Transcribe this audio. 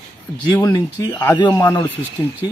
జీవుల నుంచి ఆదిమ మానవుడు సృష్టించి.